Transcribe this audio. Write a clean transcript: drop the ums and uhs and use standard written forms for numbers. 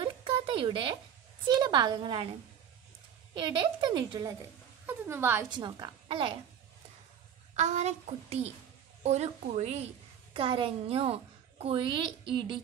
ഒരു കഥയുടെ ചില ഭാഗങ്ങളാണ് ഇവിടെ തന്നിട്ടുള്ളത്. അതൊന്ന് വായിച്ചു നോക്കാം അല്ലേ? ആനക്കുട്ടി ഒരു കുഴി കരഞ്ഞു, കുഴി.